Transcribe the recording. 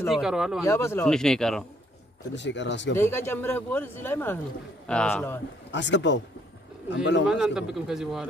ይቀረዋል ማለት ነው። ያበስለዋል። ትንሽ ነው የቀረው። ትንሽ የቀረ አስገባው። ደቂቃ ጨምረህ ቢሆን እዚህ ላይ ማለት ነው ያበስለዋል። አስገባው። ይሄንማ አንጠብቅም ከዚህ በኋላ።